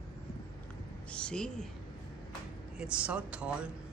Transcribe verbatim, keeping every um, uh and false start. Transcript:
See, it's so tall.